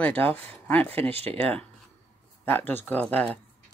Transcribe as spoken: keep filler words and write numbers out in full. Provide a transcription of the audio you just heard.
Lid off. I ain't finished it yet. That does go there.